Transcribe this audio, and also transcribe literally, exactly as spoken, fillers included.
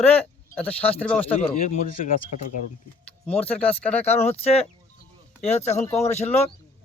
করে এত শাস্তির ব্যবস্থা করো। এর মরিচের গাছ কাটার কারণ কি? মরিচের গাছ কাটার কারণ হচ্ছে, এ হচ্ছে এখন কংগ্রেসের লোক।